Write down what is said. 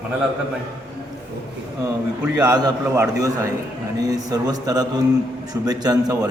म्हणायला हरकत नाही. विपुलजी, आज आपला वाढदिवस आहे आणि सर्व स्तरातून शुभेच्छांचा.